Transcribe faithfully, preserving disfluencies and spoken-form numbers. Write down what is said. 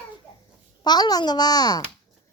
பால் வாங்கவா?